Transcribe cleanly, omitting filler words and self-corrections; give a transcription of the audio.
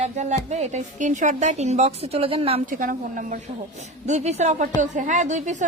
যার লাগবে এটা স্ক্রিনশট দেয়, ইনবক্সে চলে যান, নাম, ঠিকানা, ফোন নাম্বার সহ। দুই পিসের অফার চলছে। হ্যাঁ, দুই পিসের।